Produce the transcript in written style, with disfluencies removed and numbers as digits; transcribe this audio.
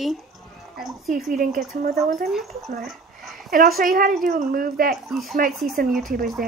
See if you didn't get some of the ones I'm looking for. And I'll show you how to do a move that you might see some YouTubers do.